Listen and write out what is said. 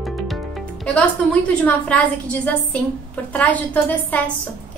Eu gosto muito de uma frase que diz assim: por trás de todo excesso